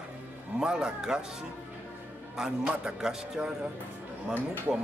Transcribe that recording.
Malagasy any Madagasikara manompo.